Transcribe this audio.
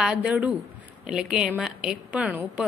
પાંદડું એટલે કે એમાં એક પણ ઉપર.